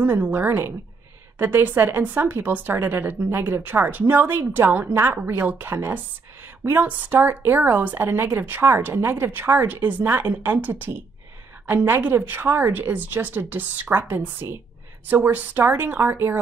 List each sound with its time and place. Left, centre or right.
0.0 s a woman's voice: right